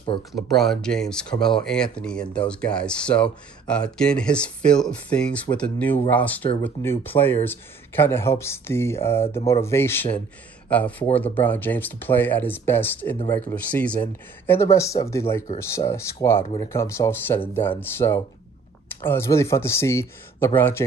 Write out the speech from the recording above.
LeBron James, Carmelo Anthony, and those guys. So getting his feel of things with a new roster, with new players, kind of helps the motivation for LeBron James to play at his best in the regular season and the rest of the Lakers squad when it comes all said and done. So it's really fun to see LeBron James.